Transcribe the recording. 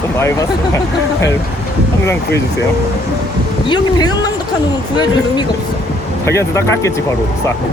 많이 봤어. 항상 구해주세요. 이렇게 배은망덕한 놈은 구해줄 의미가 없어. 자기한테 딱 깎겠지 바로 싹.